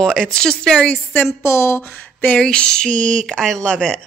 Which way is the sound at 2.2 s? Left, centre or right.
Centre.